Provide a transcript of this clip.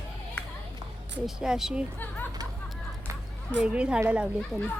अशी अशी वेगळी झाडं लावली त्यांनी.